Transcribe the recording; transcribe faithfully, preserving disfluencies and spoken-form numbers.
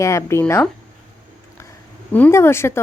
அப்படின்னா இந்த வருஷத்தோட.